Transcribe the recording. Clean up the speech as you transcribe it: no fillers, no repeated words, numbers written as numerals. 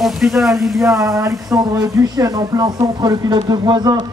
En finale, il y a Alexandre Duchesne en plein centre, le pilote de Voisin.